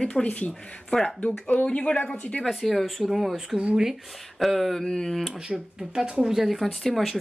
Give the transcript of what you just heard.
Pour les filles. Voilà, donc au niveau de la quantité, bah, c'est selon ce que vous voulez. Je peux pas trop vous dire des quantités, moi je